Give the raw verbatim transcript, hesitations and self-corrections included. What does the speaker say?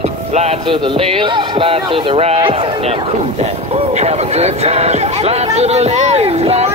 Slide to the left, slide to the right. Now cool down, have a good time. Slide to the left, slide.